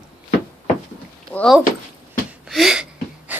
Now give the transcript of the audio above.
Whoa.